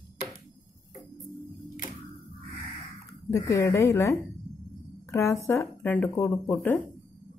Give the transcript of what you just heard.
இதுக்கு இடையில கிராஸாக ரெண்டு கோடு போட்டு.